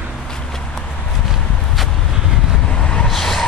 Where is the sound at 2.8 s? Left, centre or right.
Left.